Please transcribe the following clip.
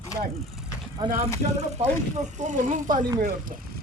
नाही आणि आमच्याकडे पाऊस नसतो म्हणून पाणी मिळत नाही.